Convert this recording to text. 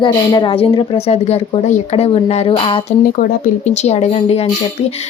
గారైన రాజేంద్ర ప్రసాద్ గారు కూడా ఇక్కడే ఉన్నారు. అతన్ని కూడా పిలిపించి అడగండి అని చెప్పి.